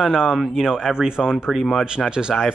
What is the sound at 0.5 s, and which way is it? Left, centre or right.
Speech, centre.